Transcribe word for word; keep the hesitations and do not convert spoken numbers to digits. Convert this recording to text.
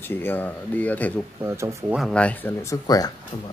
Chị đi thể dục trong phố hàng ngày rèn luyện sức khỏe.